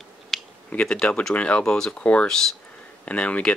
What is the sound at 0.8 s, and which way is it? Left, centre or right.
Speech, centre.